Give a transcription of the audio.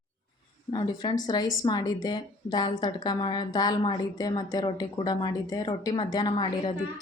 ನೋಡಿ friends, rice ಮಾಡಿದ್ದೆ, ದಾಲ್ ತಡ್ಕ ದಾಲ್ ಮಾಡಿದ್ದೆ ಮತ್ತು ರೊಟ್ಟಿ ಕೂಡ ಮಾಡಿದ್ದೆ. ರೊಟ್ಟಿ ಮಧ್ಯಾಹ್ನ ಮಾಡಿರೋದಿತ್ತು.